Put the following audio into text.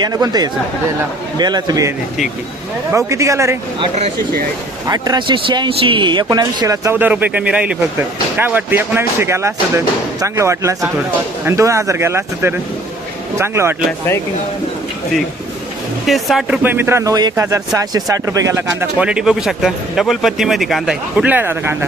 बियाणं कोणतं याचं? बेलाचं बियाणे. ठीक आहे. भाऊ, किती गेला रे? 1886. 1886. 1900ला 14 रुपये कमी राहिले फक्त. काय वाटतं, 1900 गेला असतं तर चांगलं वाटलं असतं थोडं आणि 2000 गेला असतं तर चांगलं वाटलं असतं, आहे की नाही? ठीक. ते 60 रुपये मित्रांनो, 1660 रुपये गेला कांदा. क्वालिटी बघू शकता, डबल पत्तीमध्ये कांदा आहे. कुठला आहे दादा कांदा?